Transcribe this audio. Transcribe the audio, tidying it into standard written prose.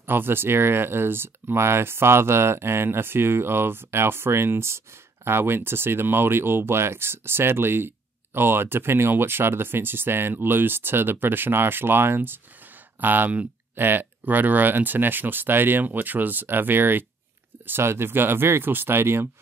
Of this area is my father and a few of our friends went to see the Māori All Blacks. Sadly, or depending on which side of the fence you stand, lose to the British and Irish Lions at Rotorua International Stadium, which was so they've got a very cool stadium.